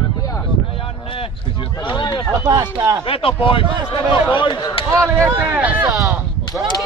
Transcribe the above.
Älä päästää! Veto pois! Veto pois! Maali eteen!